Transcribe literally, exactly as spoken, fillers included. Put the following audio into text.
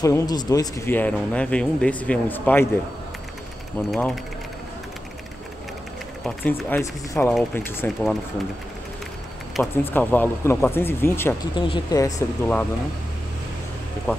Foi um dos dois que vieram, né? Veio um desse, veio um Spider manual. quatrocentos, ah, esqueci de falar o Open to Sample lá no fundo. quatrocentos cavalos, não, quatrocentos e vinte aqui tem um G T S ali do lado, né? É.